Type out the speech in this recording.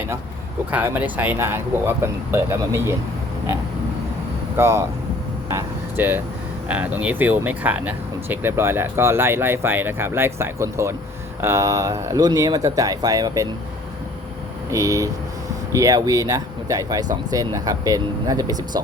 เนาะลูกค้าไม่ได้ใช้นานเขาบอกว่ามันเปิดแล้วมันไม่เย็นนะ ก็ เจอ ตรงนี้ฟิวส์ไม่ขาดนะ ผมเช็คเรียบร้อยแล้ว ก็ไล่ไฟนะครับ ไล่สาย control รุ่นนี้มันจะจ่ายไฟมาเป็น ELV นะมันจ่ายไฟ 2 เส้นนะครับ เป็นน่าจะเป็น 12